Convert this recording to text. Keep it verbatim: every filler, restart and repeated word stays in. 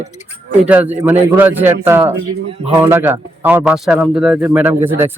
এটা যে- মানে এগুলো যে একটা ভালো লাগা। আমার বাসায় আলহামদুলিল্লাহ যে ম্যাডাম গেছে দেখছে।